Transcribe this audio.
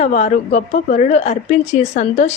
వారు గొప్ప బలులు అర్పించి.